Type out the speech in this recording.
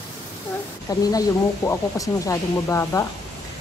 Kanina yumuko ako kasi masyadong mababa.